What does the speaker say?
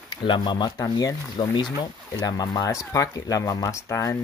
La mamá también, lo mismo. La mamá es pocket. La mamá está en